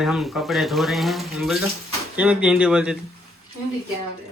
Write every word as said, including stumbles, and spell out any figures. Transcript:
हम कपड़े धो रहे हैं એમ બોલતો. કેમ હિન્દી બોલતી હતી? હિન્દી ક્યાં આવડે?